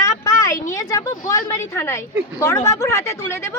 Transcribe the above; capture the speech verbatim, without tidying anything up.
না পাই নিয়ে যাব বোয়ালমারী থানায়, বড়বাবুর হাতে তুলে দেব।